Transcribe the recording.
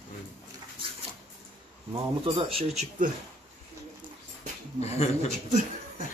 Mahmut'a da şey çıktı. Malzeme çıktı.